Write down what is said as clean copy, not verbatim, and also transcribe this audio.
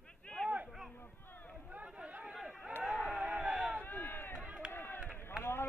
Alo, alo.